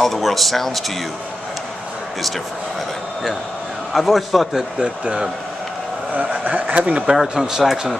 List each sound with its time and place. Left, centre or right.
0.0 s speech: centre
3.9 s speech: centre
4.7 s speech: centre
6.4 s speech: right
7.1 s speech: centre